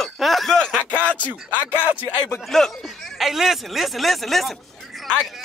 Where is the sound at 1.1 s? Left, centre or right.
Left.